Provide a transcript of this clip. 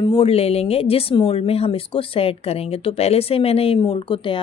Mould ले लेंगे जिस मोल्ड में हम इसको सेट करेंगे। तो पहले से मैंने ये मोल्ड को तैयार